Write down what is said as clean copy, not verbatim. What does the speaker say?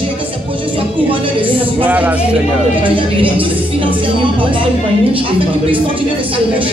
Que ces projets soient couronnés de succès. Gloire au Seigneur. Que tu les bénisses financièrement, Papa, afin qu'ils puissent continuer de s'accrocher.